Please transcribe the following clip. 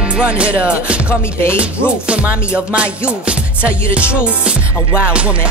Run hitter, call me Babe Ruth, remind me of my youth. Tell you the truth, a wild woman.